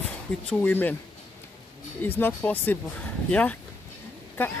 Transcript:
With two women. It's not possible. Yeah.